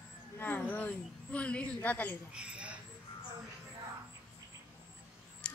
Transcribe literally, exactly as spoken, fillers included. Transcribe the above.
না, ওই দাতালি।